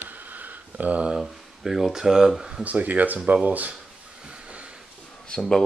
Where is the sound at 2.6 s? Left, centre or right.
Right.